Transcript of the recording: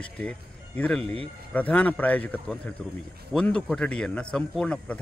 ಇಷ್ಟೇ, ಇದರಲ್ಲಿ ಪ್ರಧಾನ ಪ್ರಾಯೋಜಕತ್ವ ಅಂತ ಹೇಳ್ತಾರೆ ರೂಮಿಗೆ. ಒಂದು ಕೊಠಡಿಯನ್ನು ಸಂಪೂರ್ಣ ಪ್ರಧಾನ.